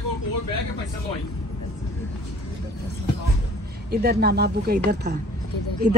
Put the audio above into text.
इधर नाना अबू का इधर था, इधर।